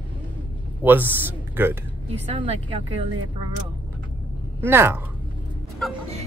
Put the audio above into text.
Was good. You sound like Hercule Poirot. No.